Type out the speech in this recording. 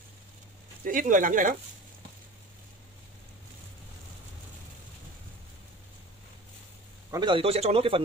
Chứ ít người làm như này lắm. Còn bây giờ thì tôi sẽ cho nốt cái phần.